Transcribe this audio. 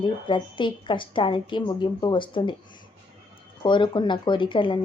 ప్రతి కష్టానికి ముగింపు వస్తుంది. కోరుకున్న కోరికలన్నీ.